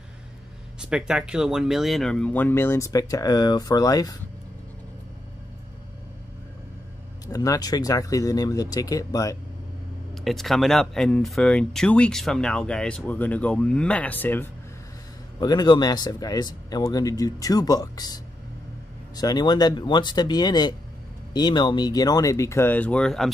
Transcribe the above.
Spectacular 1 million or 1 million for life. I'm not sure exactly the name of the ticket, but it's coming up. And for in 2 weeks from now, guys, we're going to go massive. We're going to go massive, guys. And we're going to do 2 books. So anyone that wants to be in it, email me, get on it, because I'm